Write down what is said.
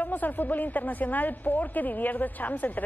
Vamos al fútbol internacional porque Didier Deschamps,